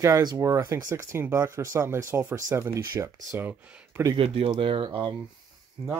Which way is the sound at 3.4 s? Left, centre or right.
Right.